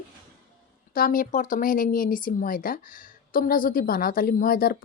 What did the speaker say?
তো আমি প্রথমে এনে নিয়ে নিছি ময়দা। তোমরা যদি বানাও তাহলে ময়দার।